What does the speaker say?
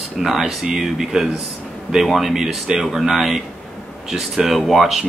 In the ICU because they wanted me to stay overnight just to watch.